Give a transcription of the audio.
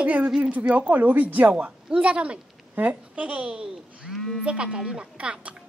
Ebyo ebintu byokola obijjawa? Nze tomanyi. Eh? Nze Katalina Kata.